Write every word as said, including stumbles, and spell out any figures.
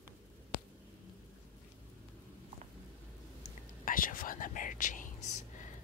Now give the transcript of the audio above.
A Giovana Mertins.